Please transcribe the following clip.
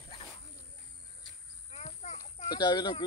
Pachaa vino.